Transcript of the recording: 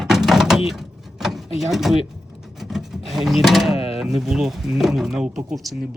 І якби ніде не було, ну, на упаковці не було.